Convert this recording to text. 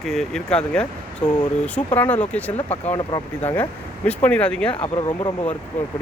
இருக்காதுங்க. ஸோ ஒரு சூப்பரான லொக்கேஷனில் பக்காவான ப்ராப்பர்ட்டி தாங்க. மிஸ் பண்ணிடாதீங்க. அப்புறம் ரொம்ப ரொம்ப வருத்தப்படி.